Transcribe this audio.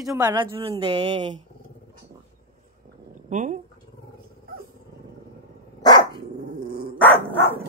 좀 안아주는데, 응?